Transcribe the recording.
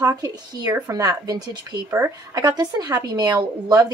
Pocket here from that vintage paper. I got this in Happy Mail. Love